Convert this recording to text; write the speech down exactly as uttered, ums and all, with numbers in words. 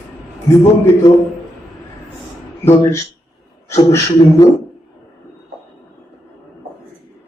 নিবন্ধিত দলের সদস্যবৃন্দ।